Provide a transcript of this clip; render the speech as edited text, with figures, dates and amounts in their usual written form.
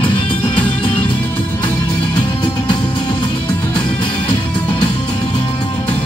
(no speech)